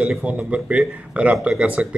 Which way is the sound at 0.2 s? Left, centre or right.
Right.